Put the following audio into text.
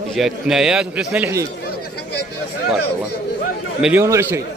جات ثنايات وحلسنا الحليب. بارك الله. 1,020,000.